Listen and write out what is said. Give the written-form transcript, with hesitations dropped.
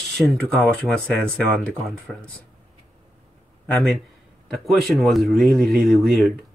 To Kawashima Sensei on the conference. I mean, the question was really, really weird.